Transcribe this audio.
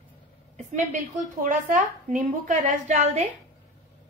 इसमें बिल्कुल थोड़ा सा नींबू का रस डाल दें।